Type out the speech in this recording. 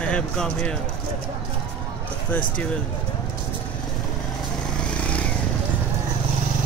I have come here, the festival.